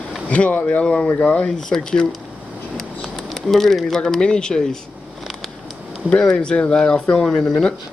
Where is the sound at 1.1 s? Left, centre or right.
Left.